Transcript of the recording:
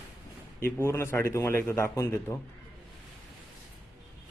ही पूर्ण साडी तुम्हाला एकदा दाखवून देतो.